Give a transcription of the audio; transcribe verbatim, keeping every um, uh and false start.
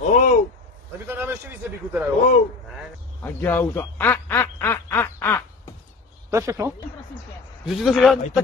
Oh. Tak my to dáme ještě víc bíku teda, jo? Oh. A dělá to a, a, a, a, a. To je všechno? Že ti to říká, tak.